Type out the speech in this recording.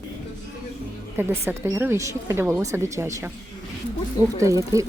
55 гривень щітка для волосся дитяча. Ух ти, який.